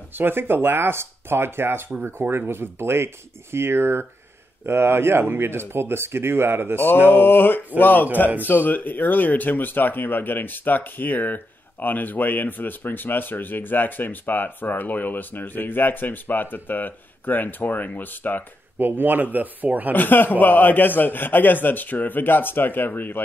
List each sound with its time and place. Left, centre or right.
0.1 s speech: right
7.1 s speech: left
18.8 s speech: right
19.9 s speech: left